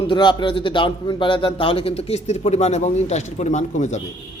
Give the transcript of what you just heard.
বন্ধুরা, আপনারা যদি ডাউন পেমেন্ট বাড়িয়ে দেন তাহলে কিন্তু কিস্তির পরিমাণ এবং ইন্টারেস্টের পরিমাণ কমে যাবে।